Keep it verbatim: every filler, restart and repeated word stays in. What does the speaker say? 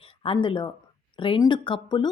అందులో రెండు కప్పులు.